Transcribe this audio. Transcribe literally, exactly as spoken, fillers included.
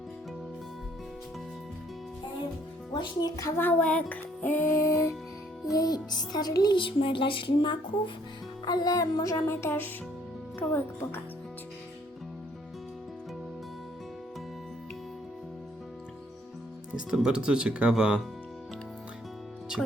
Właśnie kawałek y, jej starliśmy dla ślimaków, ale możemy też kawałek pokazać. Jestem bardzo ciekawa.